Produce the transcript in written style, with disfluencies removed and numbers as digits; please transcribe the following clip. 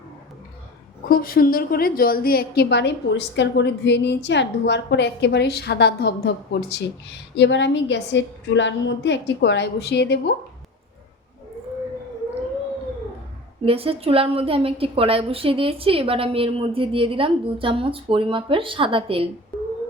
খুব সুন্দর করে জল দিয়ে একেবারে পরিষ্কার করে ধুয়ে নিয়েছি, আর ধোয়ার পর একেবারে সাদা ধপধপ করছে। এবার আমি গ্যাসের চুলার মধ্যে একটি কড়াই বসিয়ে দেব। গ্যাসের চুলার মধ্যে আমি একটি কড়াই বসিয়ে দিয়েছি। এবার আমি এর মধ্যে দিয়ে দিলাম 2 চামচ পরিমাপের সাদা তেল।